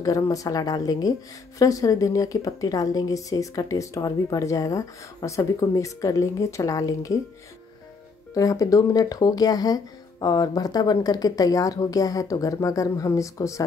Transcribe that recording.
गरम मसाला डाल देंगे। फ्रेश हरी धनिया की पत्ती डाल देंगे, इससे इसका टेस्ट और भी बढ़ जाएगा। और सभी को मिक्स कर लेंगे, चला लेंगे। तो यहाँ पे 2 मिनट हो गया है और भरता बन करके तैयार हो गया है। तो गर्मा गर्म हम इसको सर्व।